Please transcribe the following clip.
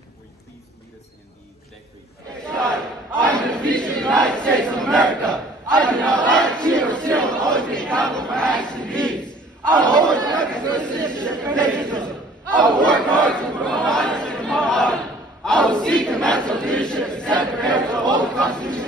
Will you please lead us in the Cadet Creed? I am the future of the United States of America. I do not lie, cheat, or steal, and always be accountable for my actions and deeds. I will always practice good citizenship and patriotism. I will work hard to promote my honor and my body. I will seek to master leadership and stand prepared to uphold the Constitution.